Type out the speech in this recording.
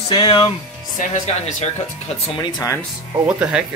Sam! Sam has gotten his haircut cut so many times. Oh, what the heck?